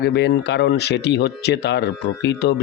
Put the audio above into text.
রাখবেন, কারণ সেটি হচ্ছে তার প্রকৃত।